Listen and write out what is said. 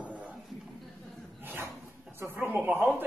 Ja, ze vroeg me op mijn hand.